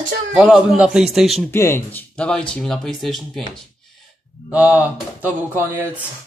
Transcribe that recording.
Wolałbym na PlayStation 5. Dawajcie mi na PlayStation 5. No, to był koniec.